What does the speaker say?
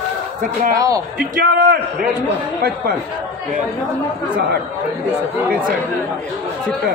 17, 51, 55, 60, 65, 70.